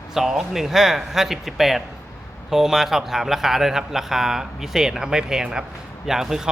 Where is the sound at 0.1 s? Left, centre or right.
Centre.